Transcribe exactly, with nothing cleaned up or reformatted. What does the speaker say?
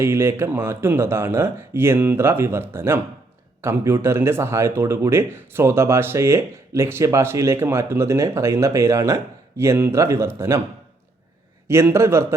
യിലേക്ക് മാറ്റുന്നതാണ് യന്ത്രവിവർത്തനം. കമ്പ്യൂട്ടറിന്റെ സഹായത്തോടു കൂടി സ്രോതഭാഷയെ ലക്ഷ്യഭാഷയിലേക്ക് മാറ്റുന്നതിന് പറയുന്ന പേരാണ് യന്ത്രവിവർത്തനം. യന്ത്രവിവർത്തനം.